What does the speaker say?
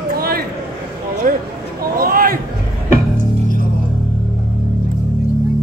Oi! Oi!